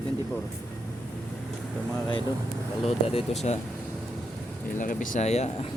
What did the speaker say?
24. Ito mga kaidol, paloda dito sa Ila Bisaya.